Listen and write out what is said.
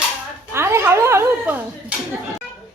अरे, हळूहळू पण.